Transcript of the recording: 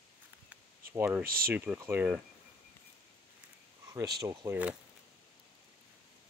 This water is super clear, crystal clear.